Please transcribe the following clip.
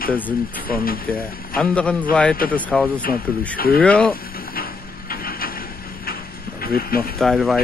Sind von der anderen Seite des Hauses natürlich höher. Da wird noch teilweise.